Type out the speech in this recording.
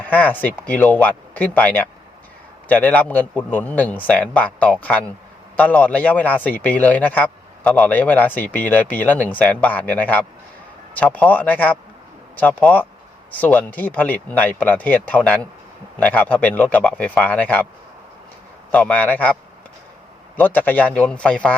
50 กิโลวัตต์ขึ้นไปเนี่ย จะได้รับเงินอุดหนุน 100,000 บาทต่อคัน ตลอดระยะเวลา 4 ปีเลยนะครับ ตลอดระยะเวลา 4 ปีเลยปีละ 100,000 บาทเนี่ยนะครับ เฉพาะนะครับ เฉพาะส่วนที่ผลิตในประเทศเท่านั้นนะครับ ถ้าเป็นรถกระบะไฟฟ้านะครับ ต่อมานะครับ รถจักรยานยนต์ไฟฟ้า